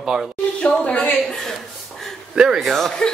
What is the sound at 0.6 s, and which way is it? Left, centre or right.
Speech, left.